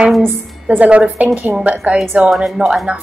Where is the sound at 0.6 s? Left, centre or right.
Right.